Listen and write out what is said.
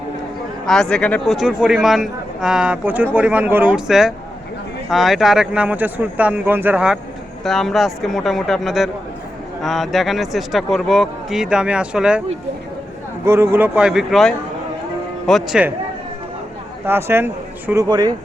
আজ এখানে প্রচুর পরিমাণ গরু উঠছে। এটা আরেক নাম হচ্ছে সুলতানগঞ্জের হাট। তাই আমরা আজকে মোটামুটি আপনাদের দেখানোর চেষ্টা করব কি দামে আসলে গরুগুলো ক্রয় বিক্রয় হচ্ছে। তা আসেন শুরু করি।